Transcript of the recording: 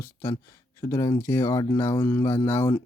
স্থান। সুতরাং যে ওয়ার্ড নাউন বা নাউন।